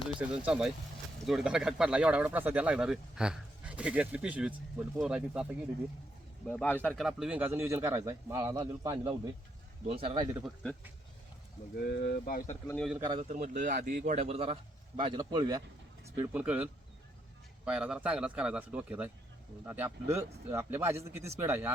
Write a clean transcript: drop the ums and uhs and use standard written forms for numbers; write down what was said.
विसर्जन चालू आहे. जोडीदार घाट पडला, एवढा एवढा प्रसाद द्यायला लागणार रे. हे घेतली पिशवीच, म्हणजे पोर आहे तिथं आता गेली ती. 22 तारखेला आपलं विंगाचं नियोजन करायचं आहे. माळाला आलेलं पाणी लावलंय, दोन सारा राहिले तर फक्त. मग 22 तारखेला नियोजन करायचं तर म्हटलं आधी घोड्यावर जरा बाजीला पळूया, स्पीड पण कळेल, पायरा जरा चांगलाच करायचा असं डोक्यात आहे. म्हणून आधी आपल्या बाजीचं किती स्पीड आहे.